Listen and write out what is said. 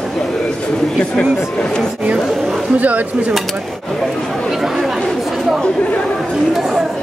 Ich film's. Jetzt muss ich aber warten.